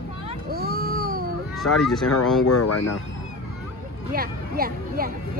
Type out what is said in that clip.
Ooh. Shawty just in her own world right now. Yeah.